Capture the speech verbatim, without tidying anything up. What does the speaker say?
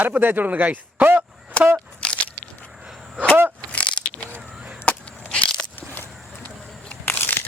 അരപ്പ് തേച്ച് കൊടുക്കണം ഗൈസ്. ഹോ ഹോ ഹോ.